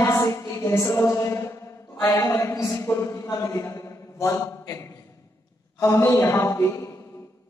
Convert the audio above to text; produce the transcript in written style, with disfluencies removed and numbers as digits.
से ए कैंसिल हो जाएगा, तो I1 I2 is equal to कितना मिलेगा, 1 एम्पियर। हमने यहाँ पे।